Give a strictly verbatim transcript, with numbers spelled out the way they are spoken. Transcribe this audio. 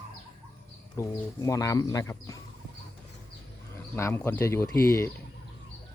ปลูกหม้อน้ำนะครับ น้ำควรจะอยู่ที่